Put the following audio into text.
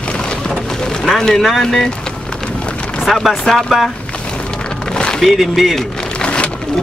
88 77 22.